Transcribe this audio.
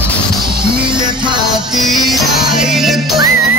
मिले थाती आइल।